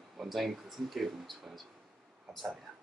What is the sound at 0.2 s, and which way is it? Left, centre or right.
Speech, centre.